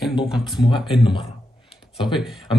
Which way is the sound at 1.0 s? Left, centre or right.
Centre.